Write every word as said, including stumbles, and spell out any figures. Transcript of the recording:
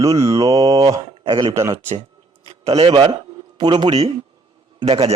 লুল্লাহ, এক আলিফ টান হচ্ছে। তাহলে এবার পুরোপুরি দেখা যাক।